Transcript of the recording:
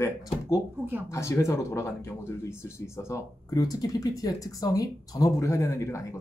접고 포기하고 다시 회사로 돌아가는 경우들도 있을 수 있어서, 그리고 특히 PPT의 특성이 전업으로 해야 되는 일은 아니거든요.